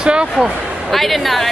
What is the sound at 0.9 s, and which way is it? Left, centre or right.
Speech, centre.